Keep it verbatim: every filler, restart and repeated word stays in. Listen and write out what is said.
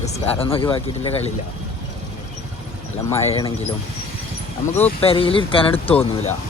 നിസ്കാരമൊന്നും ഒഴിവാക്കിയിട്ടില്ല കളിയില്ല. നല്ല മഴയാണെങ്കിലും നമുക്ക് പെരയിലിരിക്കാനായിട്ട് തോന്നൂല.